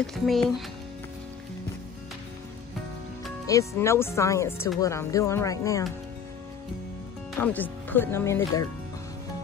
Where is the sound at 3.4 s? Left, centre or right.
Centre.